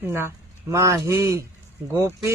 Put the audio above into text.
ના. માહી, ગોપી.